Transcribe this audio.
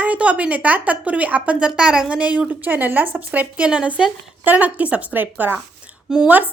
आहे तो अभिनेता? तत्पूर्वी आपण जर तारांगण या यूट्यूब चॅनलला सबस्क्राईब केलं नसेल तर नक्की सबस्क्राईब करा. मूवर्स.